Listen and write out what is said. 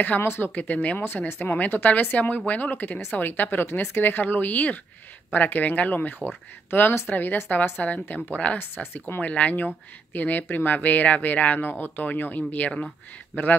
Dejamos lo que tenemos en este momento. Tal vez sea muy bueno lo que tienes ahorita, pero tienes que dejarlo ir para que venga lo mejor. Toda nuestra vida está basada en temporadas, así como el año tiene primavera, verano, otoño, invierno, ¿verdad?